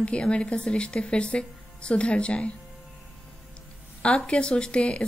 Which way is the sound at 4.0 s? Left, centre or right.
Left.